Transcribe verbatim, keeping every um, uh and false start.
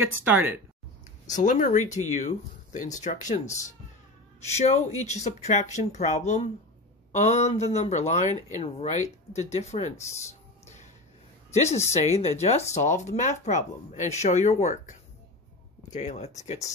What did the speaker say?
Get started. So let me read to you the instructions. Show each subtraction problem on the number line and write the difference. This is saying that just solve the math problem and show your work. Okay, let's get